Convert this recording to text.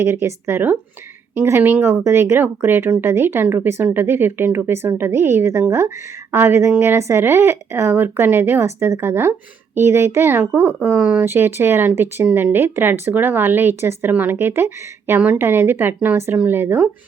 దగ్గరికి ఇస్తారు. ఇంకా హెమ్మింగ్ ఒక్కొక్క దగ్గర ఒక్కొక్క రేట్ ఉంటుంది. 10 రూపీస్ ఉంటుంది, 15 రూపీస్ ఉంటుంది. ఈ విధంగా ఆ విధంగా అయినా సరే వర్క్ అనేది వస్తుంది కదా. ఇదైతే నాకు షేర్ చేయాలనిపించిందండి. థ్రెడ్స్ కూడా వాళ్ళే ఇచ్చేస్తారు, మనకైతే అమౌంట్ అనేది పెట్టనవసరం లేదు.